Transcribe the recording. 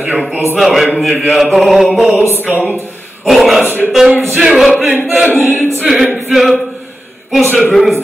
Ją poznałem nie wiadomo skąd. Ona się tam wzięła, piękna niczym kwiat. Poszedłem z